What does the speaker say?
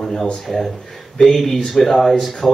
Else had. Babies with eyes colored.